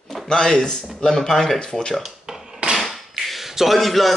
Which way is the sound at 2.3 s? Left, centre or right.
Right.